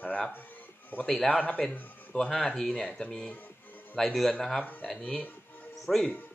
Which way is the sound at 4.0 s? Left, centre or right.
Centre.